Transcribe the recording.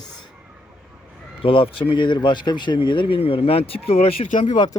Dolapçı mı gelir, başka bir şey mi gelir bilmiyorum. Ben tiple uğraşırken bir baktım.